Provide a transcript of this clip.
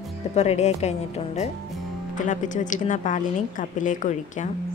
ഇതിപ്പോൾ റെഡിയായി കഴിഞ്ഞിട്ടുണ്ട്. തിളപ്പിച്ച് വെച്ചിരിക്കുന്ന പാലിനെ കപ്പിലേക്ക് ഒഴിക്കാം.